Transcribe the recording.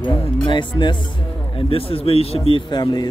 Niceness. And this is where you should be, family.